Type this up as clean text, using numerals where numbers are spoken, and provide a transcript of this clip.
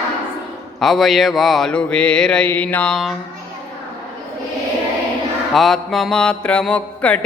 అవయవాలు వేరైనా ఆత్మ మాత్రమొక్కటే.